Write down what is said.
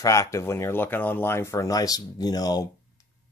Attractive when you're looking online for a nice, you know,